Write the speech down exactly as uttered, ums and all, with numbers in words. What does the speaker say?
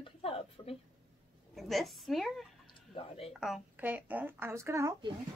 Pick that up for me. This mirror? Got it. Oh, okay. Well, I was gonna help you.